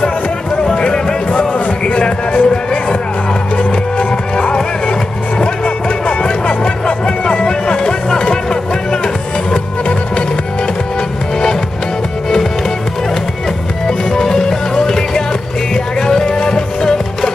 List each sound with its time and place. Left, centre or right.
0.7 s music: left
1.9 s speech: left
6.0 s music: left
13.8 s music: centre